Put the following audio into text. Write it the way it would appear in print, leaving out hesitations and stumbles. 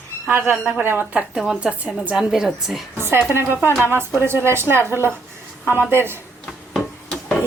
আর রান্নাঘরে আমার থাকতে মন চাচ্ছে না, জান বের হচ্ছে। সাইফানের বাবা নামাজ পড়ে চলে আসলে, আর হলো আমাদের।